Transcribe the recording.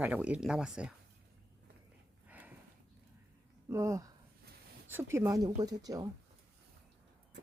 가려고 나왔어요. 뭐 숲이 많이 우거졌죠.